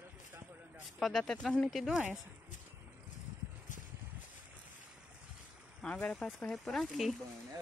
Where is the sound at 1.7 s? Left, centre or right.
Centre.